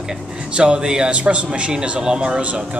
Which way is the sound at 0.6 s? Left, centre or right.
Right.